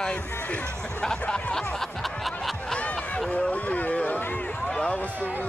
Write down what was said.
Hell yeah. That was some.